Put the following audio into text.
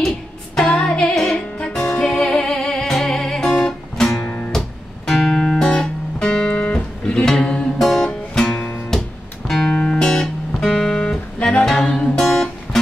伝えたくて。ルルルンラララン。